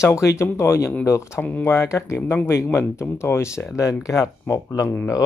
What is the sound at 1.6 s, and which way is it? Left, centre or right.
Speech, left.